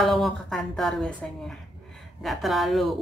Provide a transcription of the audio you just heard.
Kalau mau ke kantor biasanya nggak terlalu.